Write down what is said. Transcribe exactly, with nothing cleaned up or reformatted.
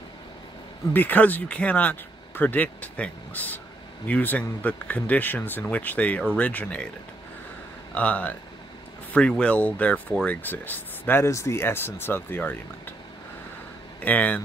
Because you cannot predict things using the conditions in which they originated, uh, free will therefore exists. That is the essence of the argument. And